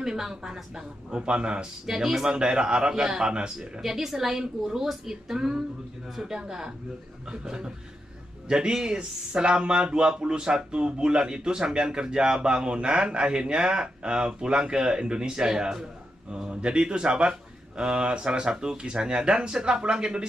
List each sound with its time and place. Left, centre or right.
0.0 s speech: centre
1.9 s speech: centre
3.8 s speech: centre